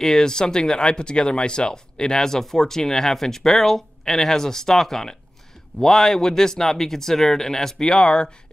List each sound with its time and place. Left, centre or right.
0.0 s speech: centre
7.8 s speech: left